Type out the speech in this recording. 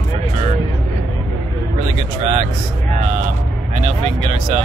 For sure. Really good tracks. I know if we can get ourselves